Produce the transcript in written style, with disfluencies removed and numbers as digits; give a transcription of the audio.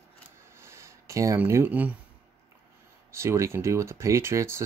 Cam Newton. See what he can do with the Patriots.